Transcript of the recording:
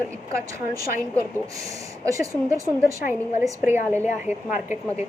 इतका छान शाईन करतो. असे सुंदर सुंदर शायनिंगवाले स्प्रे आलेले आहेत मार्केटमध्ये.